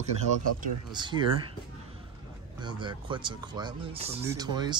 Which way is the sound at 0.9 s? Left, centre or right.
Centre.